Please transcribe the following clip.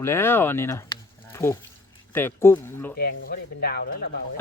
ແລ້ວອັນນີ້ນະ ຜູ້ ແຕ່ກຸ້ມໂລດ. แกงพอดีเป็นดาวแล้วล่ะบ่าวเอ้ย.